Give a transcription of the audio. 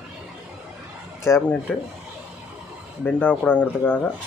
Cabinet bend ஆகக்கூடாங்கிறதுக்காக.